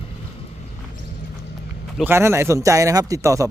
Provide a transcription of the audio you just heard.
ลูกค้าท่านไหนสนใจนะครับ ติดต่อสอบ